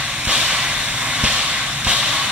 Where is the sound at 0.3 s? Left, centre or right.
Right.